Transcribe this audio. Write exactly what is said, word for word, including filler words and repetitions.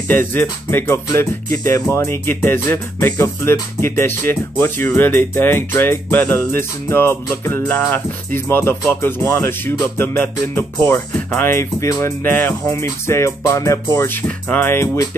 That zip, make a flip, get that money, get that zip, make a flip, get that shit. What you really think, Drake? Better listen up, look alive. These motherfuckers wanna shoot up the meth in the port. I ain't feeling that, homie, stay up on that porch. I ain't with